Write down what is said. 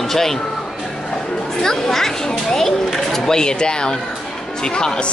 Chain. It's not that heavy. To weigh you down so you can't.